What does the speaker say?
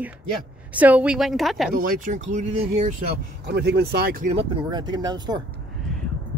Yeah. So we went and got them. All the lights are included in here, so I'm going to take them inside, clean them up, and we're going to take them down to the store.